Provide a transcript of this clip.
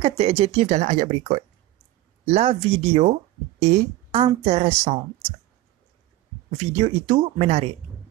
Kata adjektif dalam ayat berikut. La vidéo est intéressante. Video itu menarik.